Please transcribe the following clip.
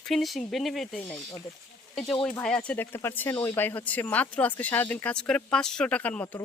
Finishing বেনিফিটই নাই ওদের। এই যে ওই ভাই আছে দেখতে পাচ্ছেন, ওই ভাই হচ্ছে মাত্র আজকে সারাদিন কাজ করে 500 টাকার মতো।